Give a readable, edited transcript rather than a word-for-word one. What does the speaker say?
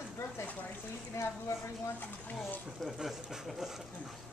His birthday party, so he can have whoever he wants in the pool.